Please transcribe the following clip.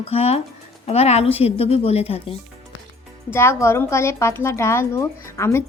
আবার আলু সেদ্ধ বলে থাকে, যা গরমকালে পাতলা ডাল ও আমের।